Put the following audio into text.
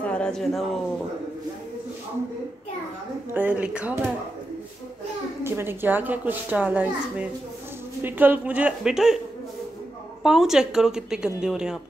सारा जो है ना वो मैंने लिखा हुआ है कि मैंने क्या क्या कुछ डाला है इसमें। फिर कल मुझे, बेटा पाँव चेक करो कितने गंदे हो रहे हैं आप।